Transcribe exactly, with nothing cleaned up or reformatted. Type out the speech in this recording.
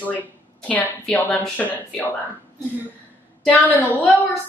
Really can't feel them, shouldn't feel them. Mm-hmm. Down in the lower